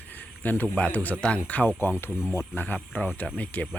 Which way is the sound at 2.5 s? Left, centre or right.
Left.